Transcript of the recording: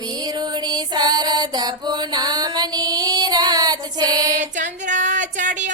વીરુડી શરદ પૂનમની રાત છે. ચંદ્ર ચડ્યો.